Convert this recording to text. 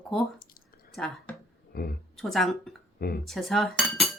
자, 초장 쳐서.